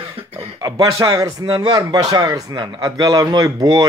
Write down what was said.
Baş ağrısından var mı? Baş ağrısından. От головной боли.